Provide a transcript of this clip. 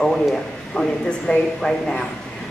Oh yeah, this late right now.